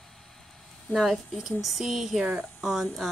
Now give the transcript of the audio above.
Now if you can see here on